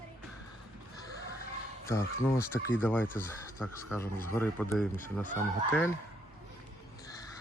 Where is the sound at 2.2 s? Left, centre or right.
Centre.